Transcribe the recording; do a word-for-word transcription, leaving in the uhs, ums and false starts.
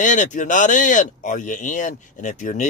If you're not in, are you in? And if you're new,